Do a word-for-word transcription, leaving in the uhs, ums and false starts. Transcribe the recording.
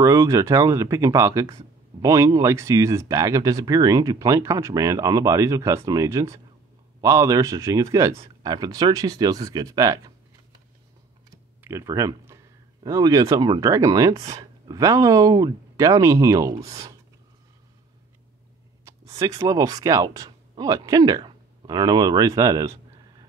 Rogues are talented at picking pockets. Boing likes to use his bag of disappearing to plant contraband on the bodies of custom agents while they're searching his goods. After the search, he steals his goods back. Good for him. Well, we got something from Dragonlance. Valo Downy Heels. Sixth level scout. Oh, a Kinder. I don't know what race that is.